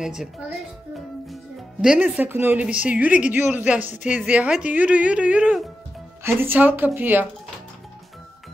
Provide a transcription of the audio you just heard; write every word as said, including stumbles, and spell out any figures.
Para istiyorum diyeceğim. Deme sakın öyle bir şey. Yürü gidiyoruz yaşlı teyzeye. Hadi yürü yürü yürü. Hadi çal kapıyı.